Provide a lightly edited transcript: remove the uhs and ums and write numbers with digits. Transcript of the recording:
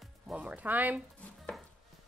One more time.